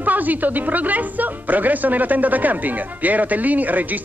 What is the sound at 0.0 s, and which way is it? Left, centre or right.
Speech, right.